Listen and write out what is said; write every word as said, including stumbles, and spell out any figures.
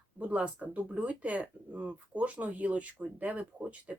Будь ласка, дублюйте в кожну гілочку, де ви б хочете.